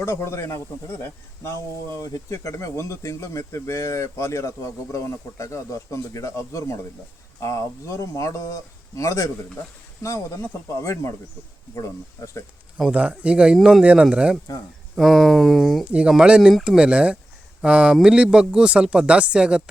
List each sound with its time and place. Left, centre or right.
0.0 s speech: left
2.0 s speech: left
12.7 s speech: centre
14.9 s speech: centre
15.8 s speech: centre